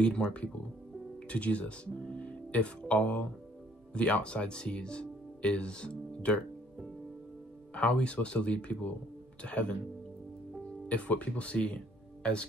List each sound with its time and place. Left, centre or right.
0.0 s speech: centre
7.7 s speech: left
10.9 s speech: left